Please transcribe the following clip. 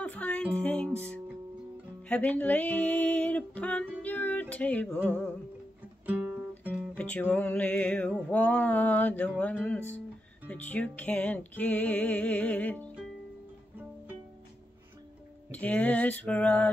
Fine things have been laid upon your table, but you only want the ones that you can't get. Desperado.